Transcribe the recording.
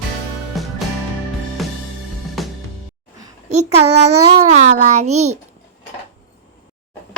ఈ కలర్లో రావాలి.